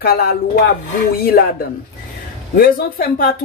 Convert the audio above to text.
Kalalou a bouyi ladan l. Rezon k fè m pa.